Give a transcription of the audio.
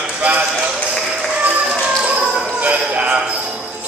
Set it down.